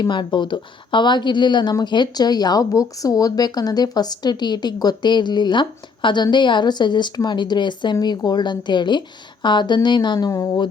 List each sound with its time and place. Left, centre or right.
0.0 s a woman's voice: left
8.0 s a woman's voice: left